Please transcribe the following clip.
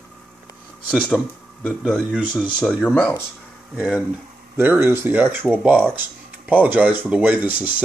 system that uses your mouse. And there is the actual box. Apologize for the way this is set.